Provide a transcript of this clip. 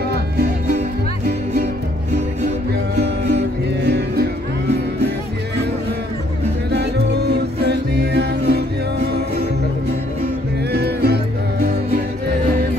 Ya viene amaneciendo, la luz del día nos dio. Levántate.